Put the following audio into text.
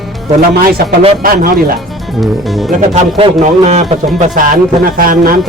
ผลไม้สับปะรดบ้านเฮานี่แหละ แล้วก็ทำโคกหนองนาผสมผสานธนาคารน้ำ